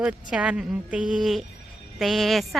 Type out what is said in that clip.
Nirujjhanti. Tesaṃ